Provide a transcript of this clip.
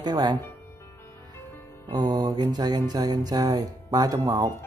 Các bạn. Ồ, Gensai Gensai Gensai 3 trong 1.